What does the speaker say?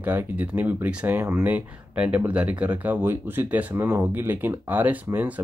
कहा कि जितनी भी परीक्षाएं हमने टाइम टेबल जारी कर रखा वो उसी तय समय में होगी, लेकिन RS mains.